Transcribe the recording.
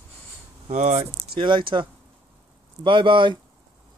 Alright, see you later. Bye bye.